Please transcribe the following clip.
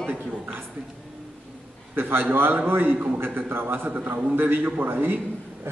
Te equivocaste. Te falló algo y como que te trabaste, te trabó un dedillo por ahí.